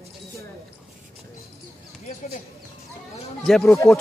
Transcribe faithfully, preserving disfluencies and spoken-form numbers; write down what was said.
Jaipur coach.